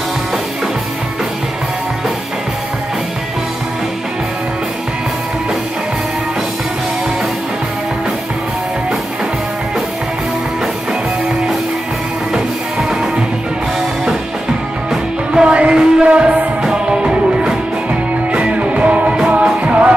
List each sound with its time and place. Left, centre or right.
15.3 s music: right